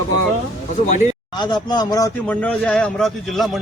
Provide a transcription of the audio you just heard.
असं वाटे. आज आपलं अमरावती मंडळ जे आहे, अमरावती जिल्हा मंडळ.